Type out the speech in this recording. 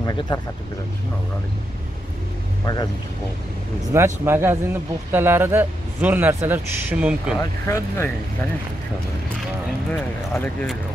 Nimaga tarqatib beradi shuni haligi magazinchi. Значит, magazinni buxtalarida zo'r narsalar tushishi mumkin. Ha, tushadi, конечно, tushadi. Endi haligi.